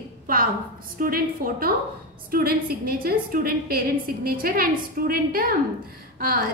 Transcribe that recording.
Student photo, student signature, student parent signature and student.